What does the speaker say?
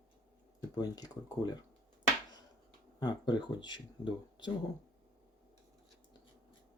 Тепленький колір. А переходячи до цього,